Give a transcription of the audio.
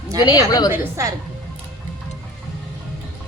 இதுலேயே எவ்வளோ வருது? பெருசாக இருக்கு.